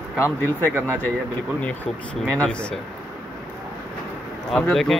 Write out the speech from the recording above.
काम दिल से करना चाहिए, बिल्कुल कितनी खूबसूरती मेहनत से। आप देखें।